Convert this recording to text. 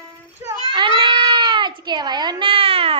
અનાજ કહેવાય, અનાજ.